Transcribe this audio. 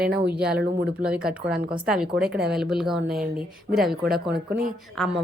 ఏదైనా ఉయ్యాలలు, ముడుపులు అవి కట్టుకోవడానికి వస్తే అవి కూడా ఇక్కడ అవైలబుల్గా ఉన్నాయండి. మీరు అవి కూడా కొనుక్కుని అమ్మ.